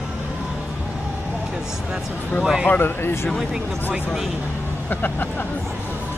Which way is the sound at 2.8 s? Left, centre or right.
Left.